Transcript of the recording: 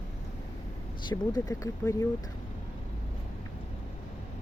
Чи буде такий період?